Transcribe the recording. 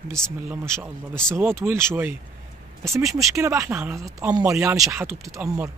بسم الله ما شاء الله. بس هو طويل شوية، بس مش مشكلة بقى، إحنا هنتأمر يعني، شحاته بتتأمر.